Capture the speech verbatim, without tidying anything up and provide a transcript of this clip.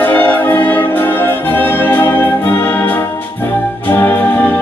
(no speech)